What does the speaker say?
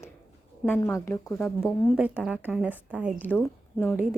ನನ್ನ ಮಗಳು ಕೂಡ ಬೊಂಬೆ ಥರ ಕಾಣಿಸ್ತಾ ಇದ್ಲು ನೋಡಿ.